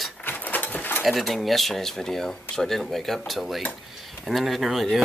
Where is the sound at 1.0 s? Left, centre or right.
Centre.